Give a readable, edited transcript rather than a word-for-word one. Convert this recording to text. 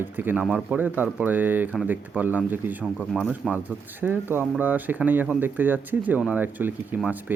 থেকে নামার পরে তারপরে এখানে দেখতে পারলাম যে কিছু সংখ্যক মানুষ মাছ ধরছে। তো আমরা সেখানেই এখন দেখতে যাচ্ছি যে ওনারা অ্যাকচুয়ালি কী কী মাছ পেয়ে।